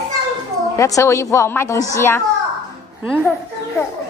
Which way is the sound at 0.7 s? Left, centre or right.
Centre.